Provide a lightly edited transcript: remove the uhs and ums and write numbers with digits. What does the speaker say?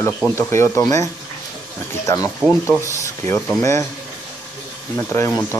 Los puntos que yo tomé. Aquí están los puntos que yo tomé. Me trae un montón.